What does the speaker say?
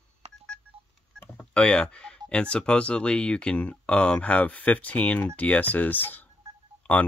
Oh yeah, and supposedly you can have 15 DSs on